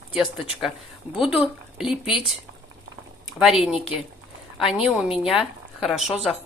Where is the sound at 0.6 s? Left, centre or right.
Centre.